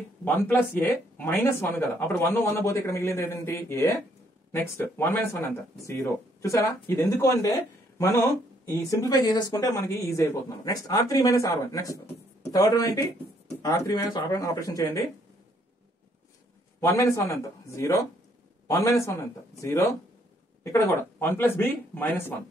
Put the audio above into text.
1 plus a minus 1 కదా. అప్పుడు 1 1 పోతే ఇక్కడ మిగిలింది ఏంటంటే ఏ. నెక్స్ట్ 1 మైనస్ 1 ఎంత? 0. చూసారా? ఇది ఎందుకు అంటే మనం ఈ సింప్లిఫై చేసేసుకుంటే మనకి ఈజీ అయిపోతున్నాం. Next R3 minus R1. Next third one ఏంటి? R3 minus R1 operation చేయండి. 1 మైనస్ 1 ఎంత? 0. 1 మైనస్ 1 ఎంత? 0. ఇక్కడ కూడా 1 plus b minus 1.